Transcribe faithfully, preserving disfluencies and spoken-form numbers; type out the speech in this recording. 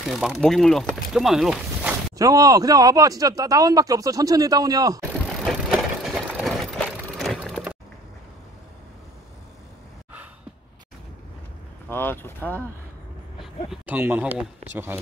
막 모기 물려. 좀만 일로. 재영아, 그냥 와봐. 진짜 다, 다운밖에 없어. 천천히 다운이야. 아, 좋다. 탕만 하고 집에 가야 돼.